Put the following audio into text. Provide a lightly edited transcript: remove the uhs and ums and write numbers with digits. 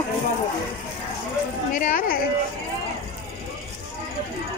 मेरे आ रहा है।